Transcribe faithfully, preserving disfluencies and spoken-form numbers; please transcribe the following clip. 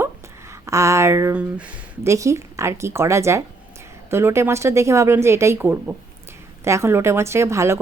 আর দেখি আর কি করা যায়। তো লোটে মাছটা দেখে ভাবলাম যে এটাই করব। তো এখন লোটে মাছটাকে ভালো।